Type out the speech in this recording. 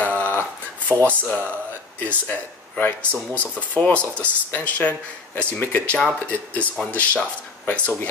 force is at, right? So most of the force of the suspension, as you make a jump, it is on the shaft, right? So we